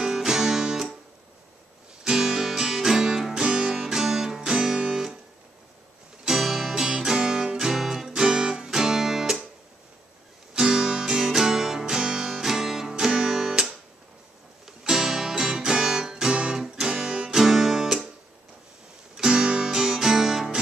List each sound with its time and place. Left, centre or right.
0.0 s music: centre
2.0 s music: centre
4.7 s music: right
6.2 s music: centre
10.5 s music: centre
14.8 s music: centre
19.1 s music: centre